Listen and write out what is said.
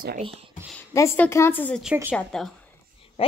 Sorry. That still counts as a trick shot though.